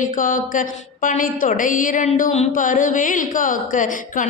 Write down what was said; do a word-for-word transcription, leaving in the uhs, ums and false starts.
காக்க, பனைத்தொடை இரண்டும் பருவேல் காக்க.